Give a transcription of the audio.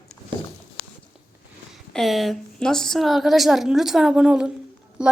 Nasılsınız arkadaşlar? Lütfen abone olun.